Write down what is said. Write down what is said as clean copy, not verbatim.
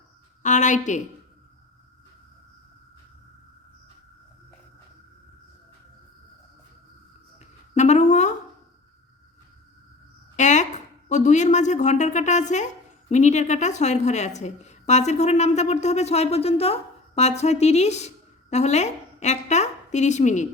আড়াইটে। নাম্বার 1 ও 2-এর মাঝে ঘন্টার কাঁটা আছে, মিনিটের কাঁটা 6-এর ঘরে আছে। 5-এর ঘরের নামতা পড়তে হবে 6 পর্যন্ত, 5 6 30, তাহলে 1টা 30 মিনিট।